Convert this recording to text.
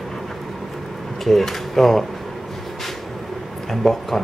โอเค ก็ unbox ก่อน